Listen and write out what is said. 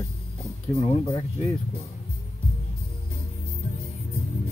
Kemur honum bara ekkert við, sko.